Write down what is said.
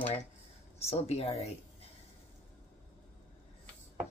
This will be all right.